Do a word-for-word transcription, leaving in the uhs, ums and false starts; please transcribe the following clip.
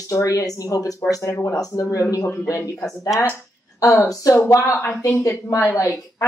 story is, and you hope it's worse than everyone else in the room, and you hope you win because of that. Um, so while I think that my, like,